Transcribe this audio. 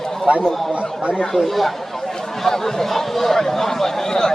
บ่ายโมงกว่า บ่ายโมงครึ่ง